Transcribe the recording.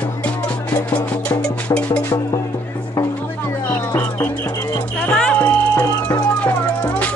Ça va?